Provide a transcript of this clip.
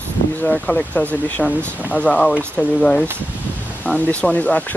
These are collector's editions, as I always tell you guys. And this one is actually